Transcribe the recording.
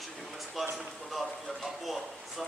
Вони сплачують податки або за.